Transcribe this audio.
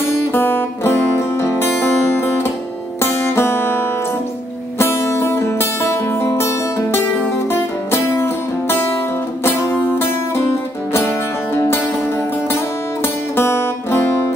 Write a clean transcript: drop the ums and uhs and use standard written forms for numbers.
(no speech)